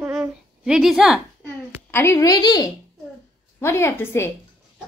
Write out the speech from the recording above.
Ready छ? Are you ready? What you have to say?